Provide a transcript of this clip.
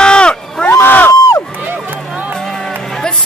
Out! Bring him out! But